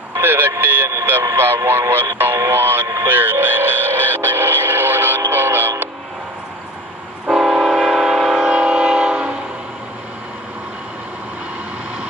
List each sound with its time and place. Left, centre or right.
0.2 s speech: right
0.5 s a sound: right
1.7 s speech: right
3.1 s radio: right
7.2 s train: centre
8.5 s train: right